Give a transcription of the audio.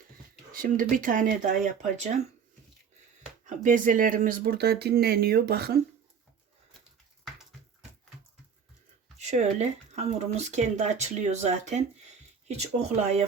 Şimdi bir tane daha yapacağım. Bezelerimiz burada dinleniyor. Bakın. Şöyle hamurumuz kendi açılıyor zaten. Hiç oklaya